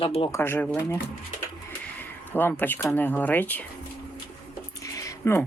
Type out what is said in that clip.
До блока живлення. Лампочка не горить. Ну,